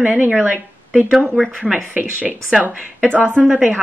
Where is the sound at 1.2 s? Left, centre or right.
Centre.